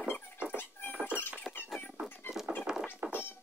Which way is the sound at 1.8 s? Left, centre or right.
Left.